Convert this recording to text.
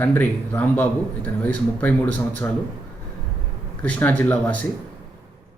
తండ్రి రాంబాబు, ఇతని వయసు 33 సంవత్సరాలు, కృష్ణా జిల్లా వాసి.